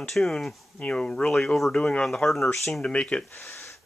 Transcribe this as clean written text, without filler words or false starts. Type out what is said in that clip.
Pontoon, you know, really overdoing on the hardener seemed to make it